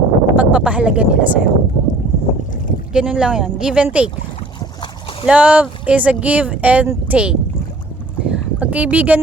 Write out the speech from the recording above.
Pagpapahalaga nila sa'yo. Ganun lang yan. Give and take. Love is a give and take. Magkaibigan.